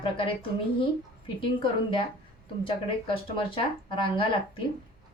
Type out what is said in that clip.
प्रकारे तुम्हीही फिटिंग करून द्या, तुमच्याकडे कस्टमरच्या रांगा लागतील.